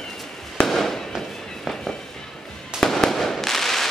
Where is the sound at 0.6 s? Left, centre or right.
Centre.